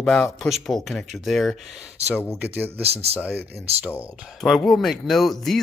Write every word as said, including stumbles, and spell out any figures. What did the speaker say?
About push-pull connector there. So we'll get the, this inside installed. So I will make note, these